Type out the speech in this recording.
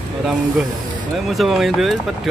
Ora mungguh ya. Musuh wong Indo wis.